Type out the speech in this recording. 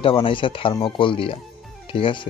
এটা বানাইছে থার্মোকল দিয়া, ঠিক আছে।